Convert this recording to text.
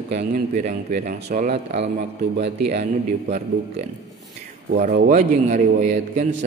Kangen pirang-pirang salat al maktubati anu difardukeun. Warawa jeung ngariwayatkeun.